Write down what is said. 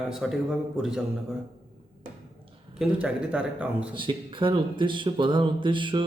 সঠিকভাবে পরিচালনা করা। কিন্তু চাকরি তার একটা অংশ। শিক্ষার উদ্দেশ্য, প্রধান উদ্দেশ্য।